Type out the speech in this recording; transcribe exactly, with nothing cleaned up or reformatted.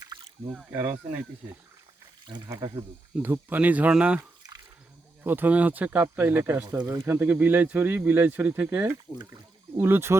আরো আছে না, এটি শেষ, এখন হাঁটা শুধু। ধূপপানি ঝর্ণা প্রথমে হচ্ছে কাপ্তাই লেকে আসতে হবে, ওইখান থেকে বিলাইছড়ি, বিলাইছড়ি থেকে উলুছড়ি।